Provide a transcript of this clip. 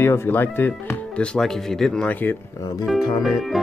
If you liked it, dislike if you didn't like it, leave a comment.